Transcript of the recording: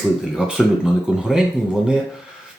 Мислителів, абсолютно неконгруентні, вони.